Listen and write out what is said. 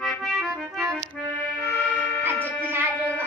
आ जितना।